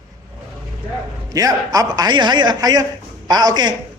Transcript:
Ya, up, higher, higher, higher. Ah, okay.